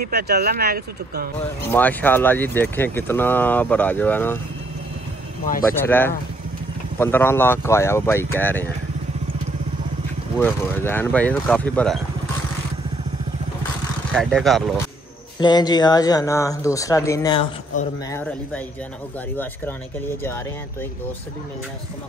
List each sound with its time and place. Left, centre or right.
0.0 s speech: right
1.4 s speech: centre
5.8 s speech: centre
10.4 s speech: centre
14.1 s speech: centre
15.4 s speech: centre